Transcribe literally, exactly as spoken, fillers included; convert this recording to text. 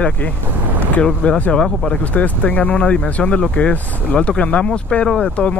Aquí. Quiero ver hacia abajo para que ustedes tengan una dimensión de lo que es lo alto que andamos, pero de todos modos.